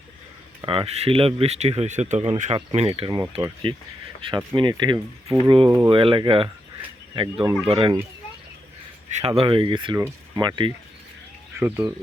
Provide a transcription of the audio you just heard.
আর শিলাবৃষ্টি হয়েছে তখন 7 মিনিটের মতো আর কি। 7 মিনিটে পুরো এলাকা একদম ধরেন সাদা হয়ে গেছিল মাটি, শুধু।